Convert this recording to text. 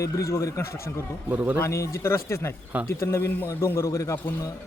Bridge वगैरे construction करतो. बरोबर आहे. आणि जिथं रस्तेच नाहीत तिथं नवीन डोंगर वगैरे कापून.